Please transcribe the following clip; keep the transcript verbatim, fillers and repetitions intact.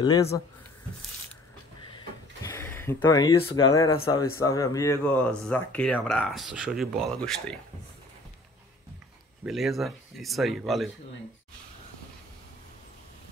Beleza? Então é isso, galera. Salve, salve, amigos. Aquele abraço. Show de bola, gostei. Beleza? É isso aí, valeu.